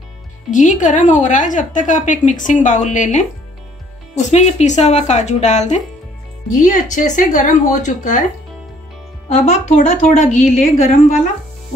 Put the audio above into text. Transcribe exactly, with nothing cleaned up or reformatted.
घी गर्म हो रहा है जब तक आप एक मिक्सिंग बाउल ले लें, उसमें ये पिसा हुआ काजू डाल दें। घी अच्छे से गर्म हो चुका है। अब आप थोड़ा थोड़ा घी लें गरम वाला।